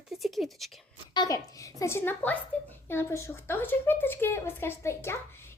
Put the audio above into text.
Це ці квіточки. Окей, значить, на пості я напишу, хто хоче квіточки, ви скажете "я".